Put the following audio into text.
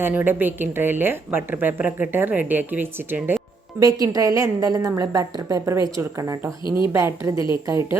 ഞാനിവിടെ baking ട്രേയിൽ butter പേപ്പറൊക്കെ ഇട്ട് റെഡിയാക്കി വെച്ചിട്ടുണ്ട്. ബേക്കിംഗ് ട്രേയിൽ എന്തായാലും നമ്മൾ ബട്ടർ പേപ്പർ വെച്ച് കൊടുക്കണം കേട്ടോ. ഇനി ഈ ബാറ്റർ ഇതിലേക്കായിട്ട്